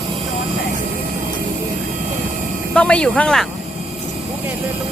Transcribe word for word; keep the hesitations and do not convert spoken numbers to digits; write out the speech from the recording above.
ต้องไปอยู่ข้างหลัง